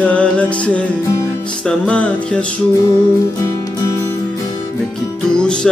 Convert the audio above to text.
Άλλαξε στα μάτια σου. Με κοιτούσα.